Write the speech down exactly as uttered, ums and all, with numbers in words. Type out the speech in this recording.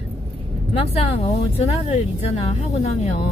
막상 어, 전화를 있잖아 하고 나면.